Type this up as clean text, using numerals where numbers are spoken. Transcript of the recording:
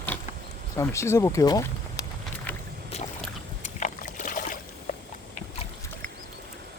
자, 한번 씻어 볼게요.